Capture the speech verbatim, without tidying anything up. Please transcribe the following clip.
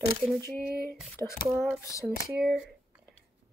Dark Energy, Dusclops, Simisear.